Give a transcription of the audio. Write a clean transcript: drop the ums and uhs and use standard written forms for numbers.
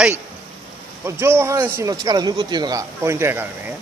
はい。この上半身の力抜くっていうのがポイントやからね。